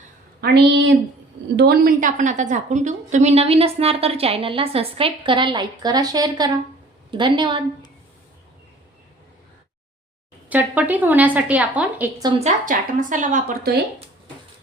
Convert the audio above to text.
आणि 2 मिनटं आपण आता झाकून ठेवू. तुम्ही नवीन असणार तर चॅनलला सबस्क्राईब करा, लाईक करा, शेअर करा. धन्यवाद. चटपटीत होण्यासाठी आपण 1 चमचा चाट मसाला वापरतोय.